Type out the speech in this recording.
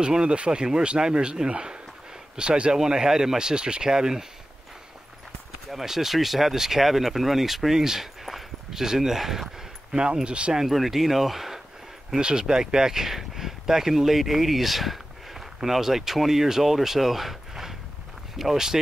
Was one of the fucking worst nightmares, you know, besides that one I had in my sister's cabin. Yeah, my sister used to have this cabin up in Running Springs, which is in the mountains of San Bernardino. And this was back in the late 80s when I was like 20 years old or so. I was staying